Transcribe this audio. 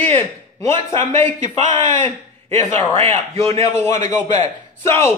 Once I make you fine, it's a wrap. You'll never want to go back. So,